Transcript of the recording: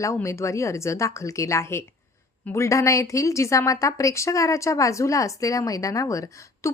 उमेदवारी अर्ज दाखल केला आहे. बुलढाणा येथील जिजामाता प्रेक्षागाराच्या बाजूला असलेल्या मैदानावर.